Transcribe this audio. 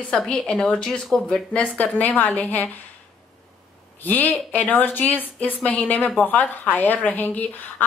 सभी एनर्जीज को विटनेस करने वाले हैं। ये एनर्जीज इस महीने में बहुत हायर रहेंगी।